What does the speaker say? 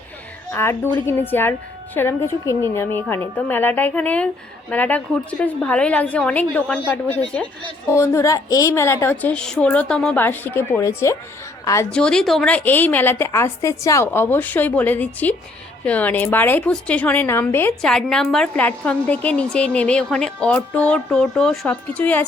আর দুল কিনেছি, আর সেরকম কিছু কিনিনি আমি এখানে। তো মেলাটা ঘুরছি, বেশ ভালোই লাগছে, অনেক দোকানপাট বসেছে। বন্ধুরা, এই মেলাটা হচ্ছে 16তম বার্ষিকে পড়েছে। আর যদি তোমরা এই মেলাতে আসতে চাও, অবশ্যই বলে দিচ্ছি, মানে বারুইপুর স্টেশনে নামবে, 4 নাম্বার প্ল্যাটফর্ম থেকে নিচেই নেমে ওখানে অটো টোটো সব কিছুই আছে।